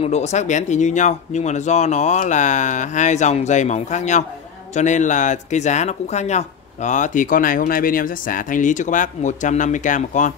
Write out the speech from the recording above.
Độ sắc bén thì như nhau, nhưng mà do nó là hai dòng dày mỏng khác nhau cho nên là cái giá nó cũng khác nhau. Đó, thì con này hôm nay bên em sẽ xả thanh lý cho các bác 150k một con.